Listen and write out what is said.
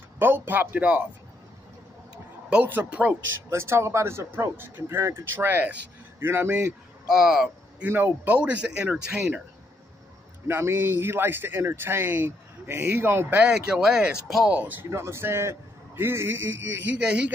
Boat popped it off. Boat's approach. Let's talk about his approach. Compare and contrast. You know what I mean? You know, Boat is an entertainer. You know what I mean? He likes to entertain, and he gonna bag your ass. Pause. You know what I'm saying? He